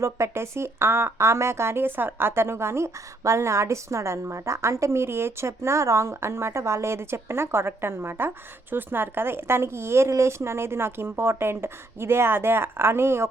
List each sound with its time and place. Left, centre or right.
0.0 s speech: right